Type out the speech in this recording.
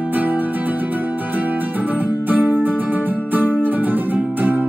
(no speech)